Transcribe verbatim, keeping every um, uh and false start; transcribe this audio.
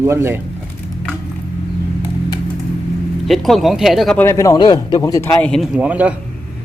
ล้วนเลย เห็ดโคนของแท้เด้อครับพ่อแม่พี่น้องเด้อเดี๋ยวผมจะทายเห็นหัวมันเด้อ